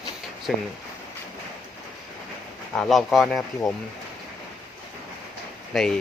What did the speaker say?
ซึ่ง รอบก่อนนะครับที่ผม ได้